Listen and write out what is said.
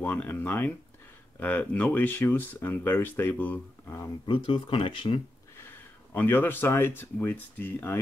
One M9. No issues and very stable Bluetooth connection. On the other side, with the